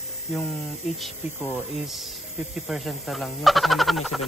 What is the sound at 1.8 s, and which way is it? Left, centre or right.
Speech, centre.